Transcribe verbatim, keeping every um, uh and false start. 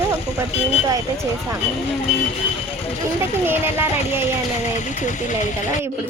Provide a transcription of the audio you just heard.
ఒక్కొక్క థీమ్తో అయితే చేసాము. ఇంతకీ నేను ఎలా రెడీ అయ్యాను అనేది చూపించలేదు కదా, ఇప్పుడు.